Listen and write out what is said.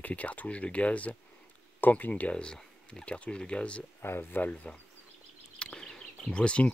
Les cartouches de gaz Campingaz, les cartouches de gaz à valve. Donc voici une